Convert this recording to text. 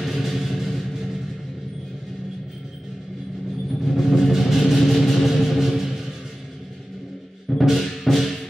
(no speech)